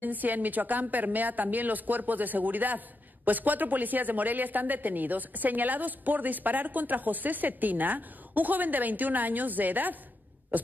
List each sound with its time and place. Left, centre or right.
0.0 s a woman's voice: right
10.5 s beatboxing: right